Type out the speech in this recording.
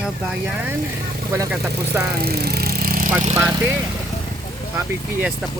Bayan, walang katapusang pagbati. Happy Fiesta po.